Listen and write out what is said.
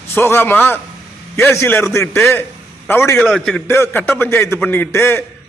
சுகமா ஏசியில் இருந்துக்கிட்டு ரவுடிகளை வச்சுக்கிட்டு கட்ட பஞ்சாயத்து பண்ணிக்கிட்டு.